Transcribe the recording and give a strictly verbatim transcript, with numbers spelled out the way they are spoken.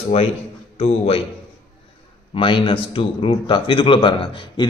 Y two y minus two root of இதுக்குள்ளே பாருங்கள் இது.